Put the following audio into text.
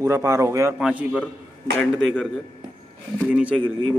पूरा पार हो गया और पांचवी पर डेंट दे करके ये नीचे गिर गई।